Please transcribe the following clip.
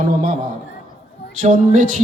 আমার জন্মেছি।